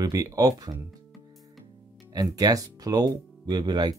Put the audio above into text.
Will be opened and gas flow will be like.